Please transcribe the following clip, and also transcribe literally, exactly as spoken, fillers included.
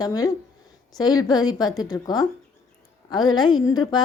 தமிழ் செயல் பகுதி பார்த்துட்ருக்கோம். அதில் இன்று பா.